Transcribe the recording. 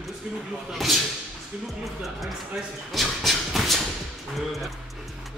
Ist genug Luft da. Ist genug Luft da. 1,30, komm.